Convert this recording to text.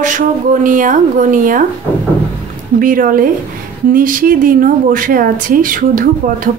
গনিয়া গনিয়া বিরলে নিশিদিনও বসে আছি শুধু পথ।